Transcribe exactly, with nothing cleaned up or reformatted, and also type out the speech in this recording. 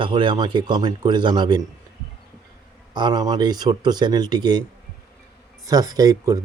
তাহলে আমাকে কমেন্ট করে জানাবেন, আর আমার এই ছোট্ট চ্যানেলটিকে সাবস্ক্রাইব করবেন।